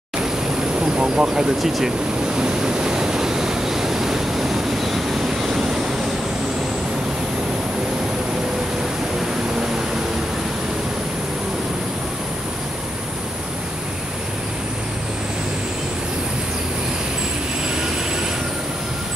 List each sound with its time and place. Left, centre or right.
0.7 s vehicle: centre
1.6 s speech: centre
2.3 s waves: centre